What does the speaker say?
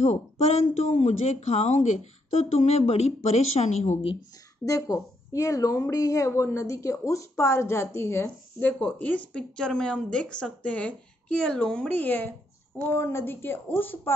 हो, परंतु मुझे खाओगे तो तुम्हें बड़ी परेशानी होगी। देखो ये लोमड़ी है वो नदी के उस पार जाती है। देखो इस पिक्चर में हम देख सकते हैं कि ये लोमड़ी है वो नदी के उस पार।